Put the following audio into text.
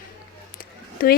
তো।